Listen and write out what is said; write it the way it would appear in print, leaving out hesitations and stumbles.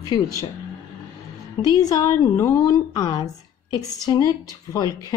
Future. These are known as extinct volcanoes.